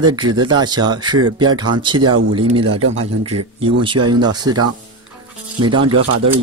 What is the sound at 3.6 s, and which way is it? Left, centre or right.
Speech, centre.